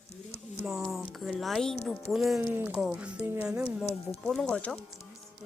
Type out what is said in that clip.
뭐 그 라이브 보는 거 없으면은 뭐 못 보는 거죠.